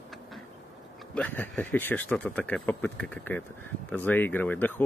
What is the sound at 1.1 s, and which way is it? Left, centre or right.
Speech, centre.